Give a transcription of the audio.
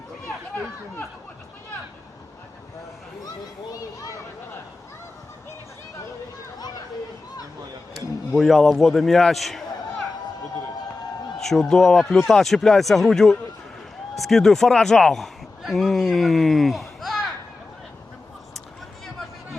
Буяла вводить м'яч. Чудова плюта чіпляється груддю. Скидує Фараджав.